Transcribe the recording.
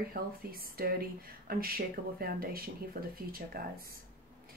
Healthy, sturdy, unshakable foundation here for the future, guys.